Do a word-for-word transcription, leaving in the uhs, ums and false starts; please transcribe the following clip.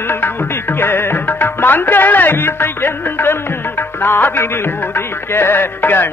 உதிக்க, மங்கள இசை எந்தன் நாவினில் உதிக்க. கண.